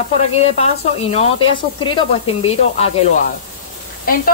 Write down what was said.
Por aquí de paso y no te has suscrito, pues te invito a que lo hagas. Entonces,